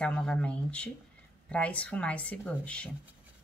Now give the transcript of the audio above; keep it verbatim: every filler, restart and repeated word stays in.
Novamente, pra esfumar esse blush.